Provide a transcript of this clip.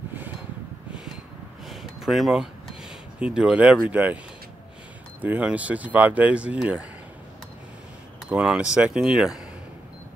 Primo, he do it every day. 365 days a year. Going on the second year.